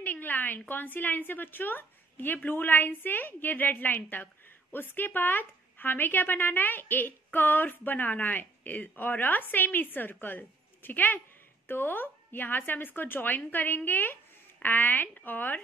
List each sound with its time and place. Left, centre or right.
0.0 s speech: left